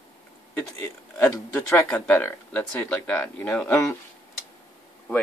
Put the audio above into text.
The track got better. Let's say it like that, you know.